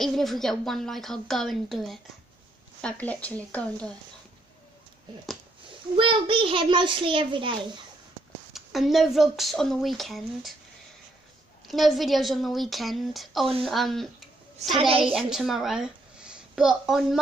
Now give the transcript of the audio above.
Even if we get one like, I'll go and do it. Like, literally, go and do it. We'll be here mostly every day. And no vlogs on the weekend. No videos on the weekend. On today and tomorrow. But on